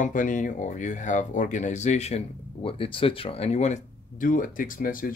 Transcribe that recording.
Company or you have organization, etc., and you want to do a text message.